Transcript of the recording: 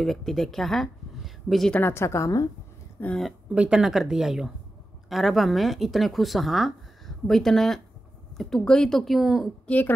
व्यक्ति देख्या है भाई जितना अच्छा काम भाई तन्ने कर दिया यो। अर अब हम इतने खुश हाँ भाई तन्ने, तू गई तो क्यों, के।